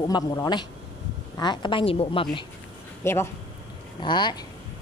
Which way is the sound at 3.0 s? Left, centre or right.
Centre.